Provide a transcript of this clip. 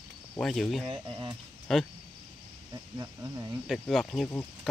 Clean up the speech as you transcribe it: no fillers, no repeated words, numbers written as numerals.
Quá dữ nha. Hả? Đẹp gật như con.